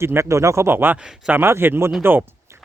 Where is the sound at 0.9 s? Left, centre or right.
Centre.